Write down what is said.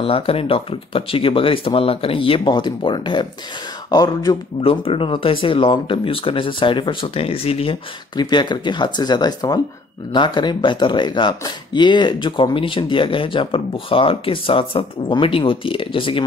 ना करें, डॉक्टर की पर्ची के बगैर इस्तेमाल ना करें, ये बहुत इंपॉर्टेंट है। और जो डोमपेरिडोन होता है इसे long term use करने से साइड इफेक्ट्स होते हैं, इसीलिए कृपया करके हद से ज़्यादा इस्तेमाल ना करें, बेहतर रहेगा। ये जो कॉम्बिनेशन दिया गया है जहाँ पर बुखार के साथ साथ वॉमिटिंग होती है, जैसे कि।